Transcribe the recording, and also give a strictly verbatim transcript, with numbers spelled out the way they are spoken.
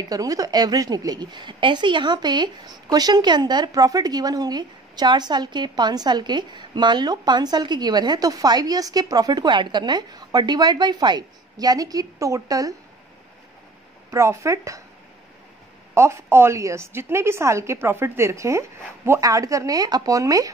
करूंगी तो एवरेज निकलेगी। ऐसे यहाँ पे क्वेश्चन के अंदर प्रॉफिट गिवन होंगे चार साल के, पांच साल के, मान लो पांच साल के गिवन है तो फाइव इयर्स के प्रॉफिट को ऐड करना है और divide by five, यानी कि total profit of all years, जितने भी साल के प्रॉफिट दे रखे हैं वो ऐड करने हैं अपॉन में।